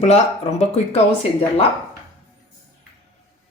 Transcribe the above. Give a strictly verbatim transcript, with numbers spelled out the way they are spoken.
ரொம்ப குயிக்காகவும் செஞ்சிடலாம்.